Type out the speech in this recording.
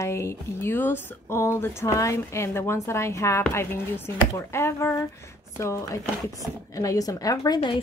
I use all the time, and the ones that I have, I've been using forever. So I think it's, and I use them every day.